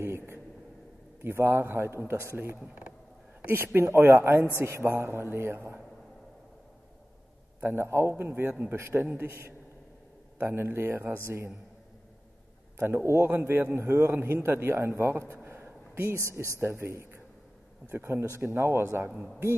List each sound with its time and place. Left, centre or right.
0.0 s a sound: right
1.2 s a man's voice: right
2.6 s mechanisms: right
3.4 s a man's voice: right
7.6 s a man's voice: right
12.7 s a man's voice: right